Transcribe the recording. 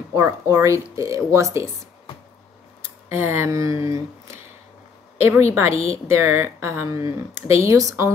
Or it was this. Everybody there, they use